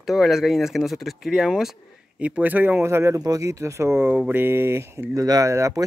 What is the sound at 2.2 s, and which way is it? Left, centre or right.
Speech, right.